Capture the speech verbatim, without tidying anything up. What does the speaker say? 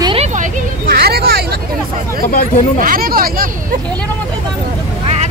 हारेको होइन, तपाईँ खेल्नु न। हारेको होइन, खेलेर मात्रै जानु।